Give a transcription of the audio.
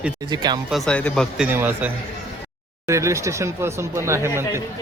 इथे जे कॅम्पस आहे ते भक्ती निवास आहे. रेल्वे स्टेशन पासून पण आहे म्हणते.